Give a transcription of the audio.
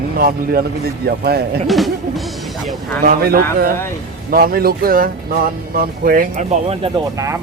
นอนบนเรือแล้วกูจะเหยียบให้ นอนไม่ลุกเลยนะนอนไม่ลุกด้วยนะนอนเคว้ง มันบอกว่ามันจะโดดน้ำ